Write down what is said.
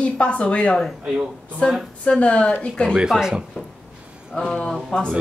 Pass away 了嘞，哎呦，生了一个礼拜，pass。